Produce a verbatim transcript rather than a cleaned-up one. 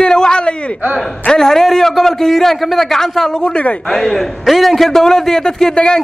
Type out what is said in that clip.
Waxaa la yidhi Ceel Hareeriyo gobolka Hiiraan ka mida gacantaa lagu dhigay ciidanka dawladda iyo dadkii degaanka.